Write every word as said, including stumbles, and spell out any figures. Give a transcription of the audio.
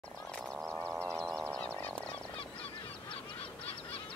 (no speech)